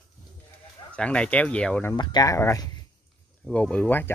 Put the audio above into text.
Sẵn đây kéo dèo nên bắt cá rồi. Gô bự quá trời.